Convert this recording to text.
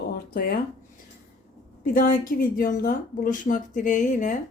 Ortaya. Bir dahaki videomda buluşmak dileğiyle.